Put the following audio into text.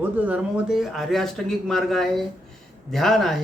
बौद्ध धर्मामध्ये आर्य अष्टांगिक मार्ग आहे, ध्यान आहे.